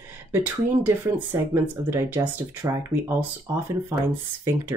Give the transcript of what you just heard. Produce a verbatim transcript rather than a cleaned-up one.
Between different segments of the digestive tract, we also often find sphincters.